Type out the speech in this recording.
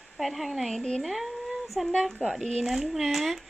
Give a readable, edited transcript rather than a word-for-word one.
ไปทางไหนดีนะซันด้าเกาะดีๆนะลูกนะ